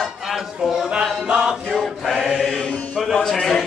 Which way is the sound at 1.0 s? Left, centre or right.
Centre.